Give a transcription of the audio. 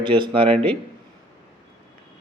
చేస్తున్నారండి.